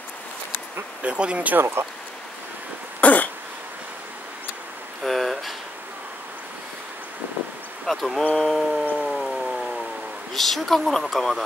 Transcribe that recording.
レコーディング中なのか。あともう1週間後なのか、まだ。